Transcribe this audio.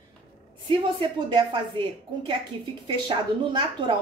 Se você puder fazer com que aqui fique fechado no natural